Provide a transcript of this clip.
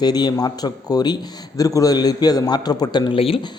தேதியை மாற்றக்கோரி எதிர்குரல் எழுப்பி அது மாற்றப்பட்ட நிலையில்.